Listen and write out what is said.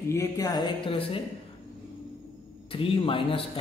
ये क्या है, एक तरह से 3 माइनस।